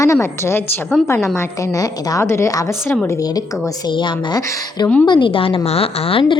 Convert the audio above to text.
ஞானமற்ற ஜெபம் பண்ண மாட்டேன்னு ஏதாவது ஒரு அவசர முடிவு எடுக்கவோ செய்யாமல் ரொம்ப நிதானமாக ஆண்டு.